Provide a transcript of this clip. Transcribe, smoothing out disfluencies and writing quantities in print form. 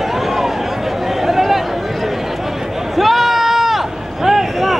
¡Se va!